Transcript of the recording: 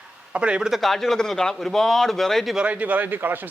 അപ്പോഴേ ഇവിടുത്തെ കാഴ്ചകളൊക്കെ നിങ്ങൾ കാണാം. ഒരുപാട് variety variety variety collections.